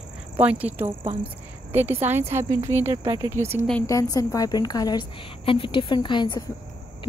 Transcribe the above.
pointy toe pumps. Their designs have been reinterpreted using the intense and vibrant colors and with different kinds of